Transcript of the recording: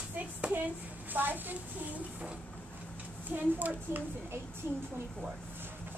6 tens, 5 15s, 10 14s, and 18 24s.